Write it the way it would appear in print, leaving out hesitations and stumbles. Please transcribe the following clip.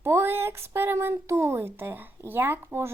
Поекспериментуйте, як може.